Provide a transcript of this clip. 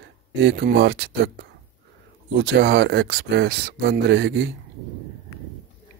1 मार्च तक ऊंचाहार एक्सप्रेस बंद रहेगी।